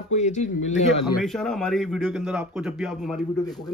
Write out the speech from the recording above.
आपको ये चीज मिलने वाली है। हमेशा ना हमारी वीडियो के अंदर आपको जब भी आप हमारी वीडियो देखोगे।